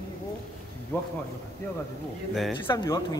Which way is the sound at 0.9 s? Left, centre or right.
Centre.